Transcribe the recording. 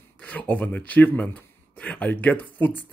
of an achievement. I get food.